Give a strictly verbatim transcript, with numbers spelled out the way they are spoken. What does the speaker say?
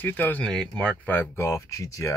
two thousand eight Mark five Golf G T I.